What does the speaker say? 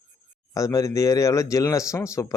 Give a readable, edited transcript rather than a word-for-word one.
அது மாதிரி இந்த ஏரியாவில் ஜில்னஸும் சூப்பர்.